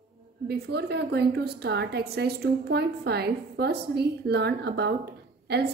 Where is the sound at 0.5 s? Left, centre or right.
Right.